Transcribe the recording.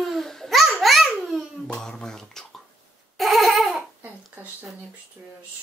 Bağırmayalım çok. Evet, kaşlarını yapıştırıyoruz.